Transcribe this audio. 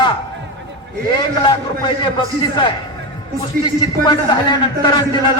1 लाख रुपयाचे बक्षीस आहे. कुस्ती चितपट झाल्यानंतरच दिलं.